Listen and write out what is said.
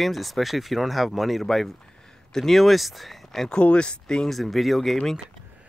Games, especially if you don't have money to buy the newest and coolest things in video gaming.